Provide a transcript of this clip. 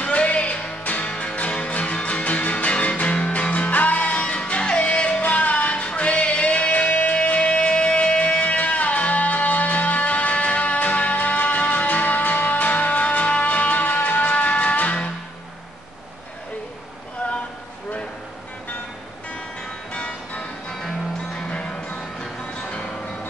Free. I am dirty but I'm free. But I'm free.